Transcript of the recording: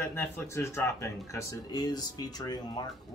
That Netflix is dropping, because it is featuring Mark